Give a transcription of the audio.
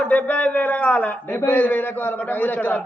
75,000 కావాలి. 75,000 కావాలి మాకు 5 లక్షలు.